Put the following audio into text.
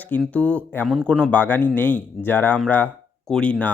কিন্তু এমন কোনো বাগানই নেই যারা আমরা করি না।